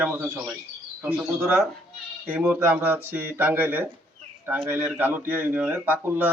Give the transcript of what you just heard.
কেমন আছেন সবাই? দর্শক বন্ধুরা, এই মুহূর্তে আমরা আছি টাঙ্গাইলের গালুটিয়া ইউনিয়নের পাকুল্লা